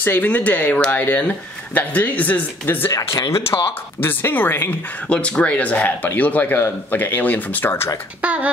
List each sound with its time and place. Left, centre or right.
0.0 s speech: left
3.1 s speech: left
4.0 s speech: left
5.1 s speech: centre; by 7.9 s left
8.2 s speech: right